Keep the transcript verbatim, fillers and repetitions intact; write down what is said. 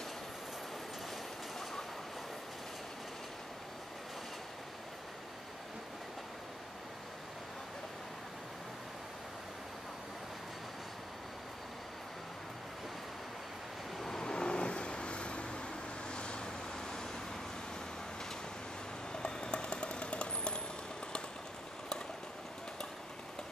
(no speech)